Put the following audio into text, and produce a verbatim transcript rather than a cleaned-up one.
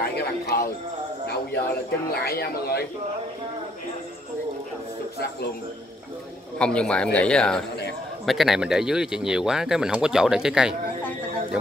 Lại cái bàn thờ đầu giờ là trưng lại nha mọi người, xuất sắc luôn. Không, nhưng mà em nghĩ là mấy cái này mình để dưới chị nhiều quá, cái mình không có chỗ để trái cây.